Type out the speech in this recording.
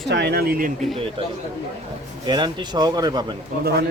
China Lilian কিন্তু এটা guarantee সহকারে পাবেন, কোনো ধরনের।